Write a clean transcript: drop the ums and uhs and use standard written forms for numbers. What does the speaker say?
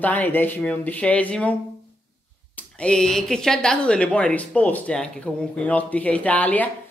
Decimo e undicesimo, e che ci ha dato delle buone risposte anche comunque in ottica Italia.